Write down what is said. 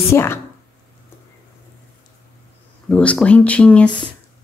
Duas correntinhas.